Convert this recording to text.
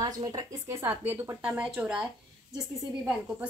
5 metre इसके साथ भी दुपट्टा मैच हो रहा है। जिस किसी भी बहन को पसंद।